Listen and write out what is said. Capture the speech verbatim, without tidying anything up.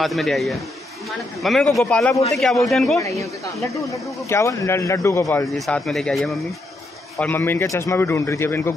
साथ में ले आई है मम्मी। इनको गोपाला बोलते हैं, क्या बोलते हैं इनको? लड्डू लड्डू। क्या लड्डू गोपाल जी साथ में लेके आई है मम्मी। और मम्मी इनके चश्मा भी ढूंढ रही थी, अब इनको।